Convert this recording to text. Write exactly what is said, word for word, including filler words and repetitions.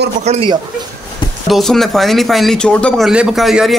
पकड़ लिया। दोस्तों हमने फाइनली फाइनली चोर तो पकड़ लिया, पकड़ा यार। ये।